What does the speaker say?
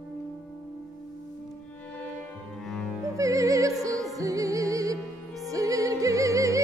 Wissen Sie, Sergei.